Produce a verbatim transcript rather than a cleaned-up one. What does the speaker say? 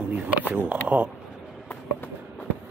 Don't even feel hot.